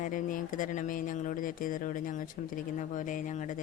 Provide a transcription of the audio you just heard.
നീ ഞങ്ങൾക്ക് തരണമേ. ഞങ്ങളോട് തെറ്റ് ചെയ്തവരോട് ഞങ്ങൾ ക്ഷമിച്ചിരിക്കുന്ന പോലെ ഞങ്ങളുടെ